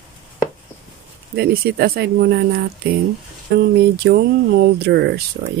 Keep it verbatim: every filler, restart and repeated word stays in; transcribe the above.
Then, isit aside muna natin ang medium molder. So, ayan.